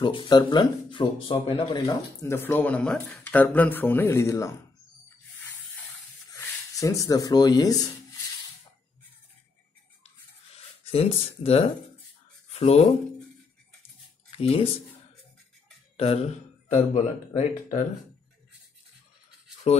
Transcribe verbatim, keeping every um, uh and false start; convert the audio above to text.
Flow, turbulent flow. So அப்போ என்ன பண்ணிடலாம்? இந்த ஃப்ளோவை நம்ம டர்புலண்ட் ஃப்ளோன்னு எழுதிடலாம். Since the flow is since the flow is tur turbulent, right? Tur flow.